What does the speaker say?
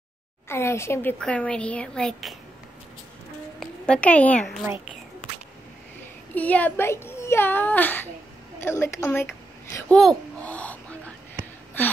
And I shouldn't be crying right here. Like, look, I am. Like, yeah, but yeah. Look, I'm like, whoa. Oh my God.